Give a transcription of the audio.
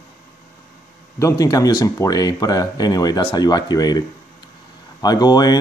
Don't think I'm using port A, but anyway, that's how you activate it. I go in.